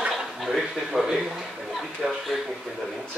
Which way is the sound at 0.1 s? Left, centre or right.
Centre.